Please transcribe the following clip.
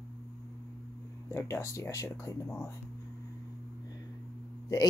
They're dusty. I should have cleaned them off. The